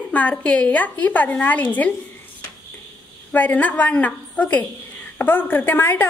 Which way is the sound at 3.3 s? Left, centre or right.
Left.